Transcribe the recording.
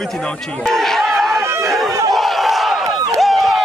Now change.